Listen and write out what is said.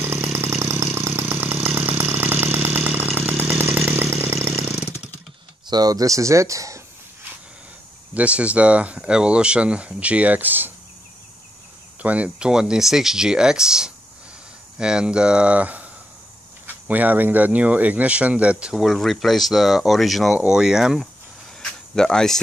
So this is it. This is the Evolution GX 26GX, and we're having the new ignition that will replace the original OEM, the IC.